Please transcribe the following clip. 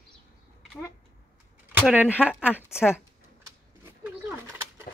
Go on, H, A, T.